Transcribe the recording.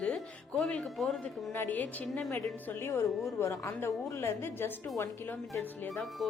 கோவிலுக்கு போகிறதுக்கு முன்னாடியே சின்னமேடுன்னு சொல்லி ஒரு ஊர் வரும். அந்த ஊர்ல இருந்து ஜஸ்ட் 1 கிலோமீட்டர்ஸ்லேயே தான்.